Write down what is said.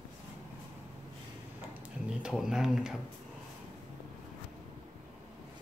อันนี้โถนั่งครับ